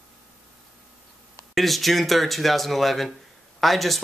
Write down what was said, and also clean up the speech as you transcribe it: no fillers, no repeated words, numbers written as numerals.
It is June 3rd, 2011. I just